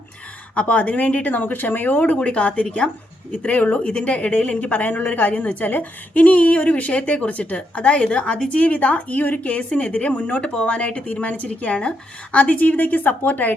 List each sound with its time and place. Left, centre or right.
0.5 s speech: left
2.2 s a woman's voice: left
3.8 s a woman's voice: left
10.7 s a woman's voice: left